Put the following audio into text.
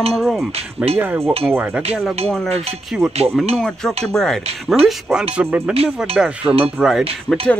My rum, me eye what me wide. A girl a go on like she cute, but me know a trucky bride. Me responsible, me never dash from my pride. Me tell